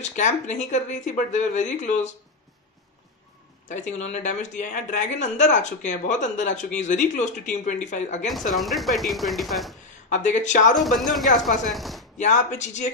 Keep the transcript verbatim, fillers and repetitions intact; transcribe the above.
Camp नहीं कर रही थी, but they were very close. I think उन्होंने डैमेज दिया है। यहाँ ड्रैगन अंदर आ चुके हैं, बहुत अंदर आ चुके हैं, very close to team twenty five, again surrounded by team twenty five. आप देखें चारों बंदे उनके आसपास हैं। यहाँ पे चीची।